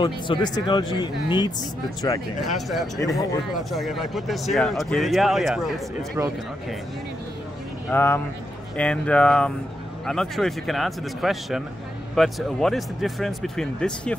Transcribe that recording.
So this technology needs the tracking. It has to have tracking. It won't work without tracking. If I put this here, Yeah, okay. Yeah, oh yeah, it's broken. It's broken. Okay. And I'm not sure if you can answer this question, but what is the difference between this here,